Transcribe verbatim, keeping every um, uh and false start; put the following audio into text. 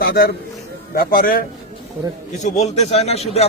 তাদের ব্যাপারে কিছু বলতে চাই না, শুধু।